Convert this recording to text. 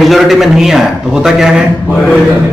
Majority में नहीं आया तो होता क्या है?